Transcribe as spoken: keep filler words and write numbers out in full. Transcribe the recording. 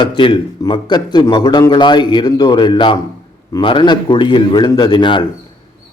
மக்கத்து மகுடங்களாய் இருந்தோரெல்லாம் மரணக் குழியில் விழுந்ததினால்.